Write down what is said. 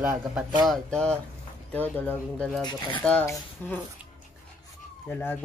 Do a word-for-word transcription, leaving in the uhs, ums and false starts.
Dalaga pa to, ito. Ito, dalagang dalaga pa to. Dalaga.